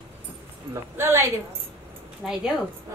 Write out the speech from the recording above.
ल। ल लगाइदेऊ। लगाइदेऊ।